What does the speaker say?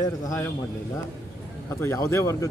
ಸಹಾಯ ಮಾಡಲಿಲ್ಲ ಅಥವಾ ಯಾವುದೇ ವರ್ಗಕ್ಕೆ.